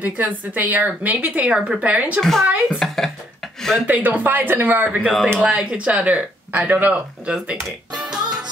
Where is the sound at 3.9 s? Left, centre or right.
Right.